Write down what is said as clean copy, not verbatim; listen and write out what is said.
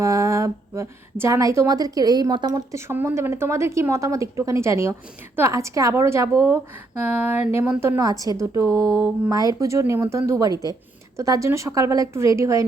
জানাই তোমাদেরকে এই মতামতের সম্বন্ধে, মানে তোমাদের কি মতামত একটুখানি জানিও। তো আজকে আবারও যাব, নেমন্তন্ন আছে দুটো মায়ের পুজোর নেমন্তন্ন দুবাড়িতে, তো তার জন্য সকালবেলা একটু রেডি হয়ে।